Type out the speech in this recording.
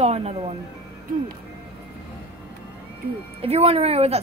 Saw another one. Dude. Dude. If you're wondering what that